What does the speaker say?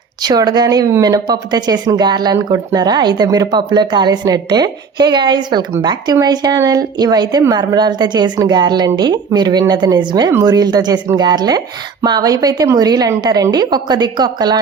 చూడగానే ఇవి మినపప్పుతో చేసిన గారెలు అనుకుంటున్నారా? అయితే మీరు పప్పులో కాలేసినట్టే. Hey guys, welcome back to my channel. ఇవైతే మర్మరాలతో చేసిన గారెలండి. మీరు విన్నది నిజమే, మురీలతో చేసిన గారెలే. మా వైపు అయితే మురీలు అంటారండి, ఒక్క దిక్కు ఒక్కలా.